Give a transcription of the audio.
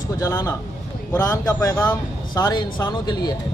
को जलाना। कुरान का पैगाम सारे इंसानों के लिए है।